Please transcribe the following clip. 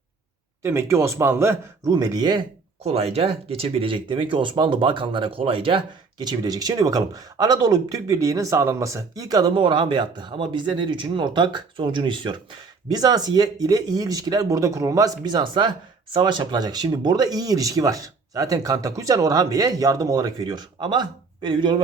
Demek ki Osmanlı Rumeli'ye kolayca geçebilecek. Demek ki Osmanlı Balkanlara kolayca geçebilecek. Şimdi bakalım. Anadolu Türk Birliği'nin sağlanması. İlk adımı Orhan Bey attı. Ama bizden her üçünün ortak sonucunu istiyor. Bizans ile iyi ilişkiler burada kurulmaz. Bizans'la savaş yapılacak. Şimdi burada iyi ilişki var. Zaten Kantakuzen Orhan Bey'e yardım olarak veriyor. Ama böyle bir yorum.